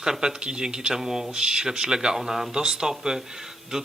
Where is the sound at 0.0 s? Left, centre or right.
Right.